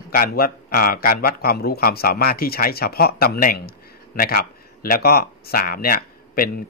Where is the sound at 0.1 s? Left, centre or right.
Left.